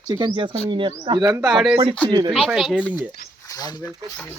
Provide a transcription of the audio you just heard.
Chicken చేసుకుని ఇదంతా ఆడేసి free fire gaming.